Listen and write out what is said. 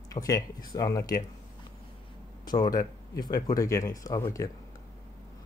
Okay, it's on again. So that if I put again, it's off again.